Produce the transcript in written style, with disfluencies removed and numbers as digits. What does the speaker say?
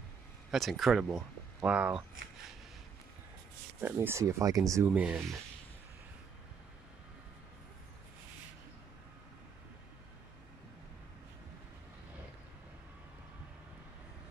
That's incredible. Wow. Let me see if I can zoom in.